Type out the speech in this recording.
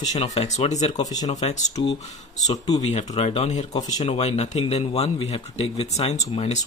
Coefficient of x, what is their coefficient of x? 2. So 2 we have to write down here. Coefficient of y, nothing, then 1 we have to take with sign, so minus.